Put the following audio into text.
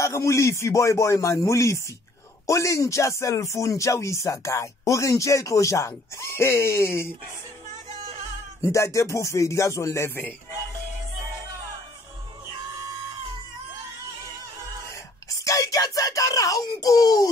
Re Molefi boy boy man Molefi o le ntja cellphone ntja o isa kae? O re ntja e tlo jang? He. Ntate Phofedi ka zone level. Ska iketsa ka re ha o.